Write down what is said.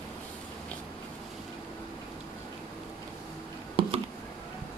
(no speech)